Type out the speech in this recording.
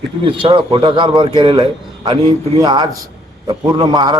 की तुम्ही सगळा खोटा कारभार केलेला आहे आणि तुम्ही आज पूर्ण महाराष्ट्र.